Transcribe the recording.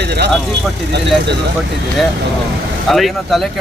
ಅರ್ಜಿ ಕೊಟ್ಟಿದ್ದೀರಿ, ಲೆಟರ್ ಕೊಟ್ಟಿದ್ದೀರಿ. ಅವ್ರೇನೋ ತಲೆ.